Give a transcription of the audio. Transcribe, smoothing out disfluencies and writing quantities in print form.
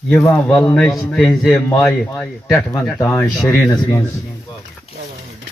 یِوان ولنَے چھِ تِہنٛزے مایہِ ٹٮ۪ٹھوَن تام شریٖنس منٛز۔